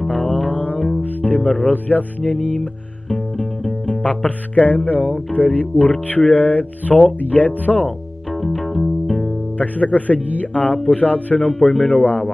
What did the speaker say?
S tím rozjasněným paprskem, jo, který určuje, co je co. Tak se takhle sedí a pořád se jenom pojmenovává.